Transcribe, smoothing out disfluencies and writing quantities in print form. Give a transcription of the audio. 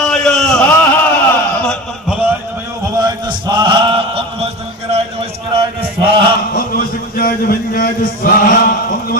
સ્વાહા. નમઃ ભવાય ચ મયો ભવાય ચ સ્વાહા. ઓમ નમઃ શંકરાય ચ વસ્કરાય ચ સ્વાહા. ઓમ નમઃ શક્યાય ચ ભંજાય ચ સ્વાહા. ઓમ નમઃ.